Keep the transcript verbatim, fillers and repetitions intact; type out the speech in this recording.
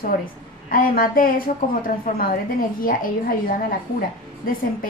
Además de eso, como transformadores de energía, ellos ayudan a la cura, desempeñan.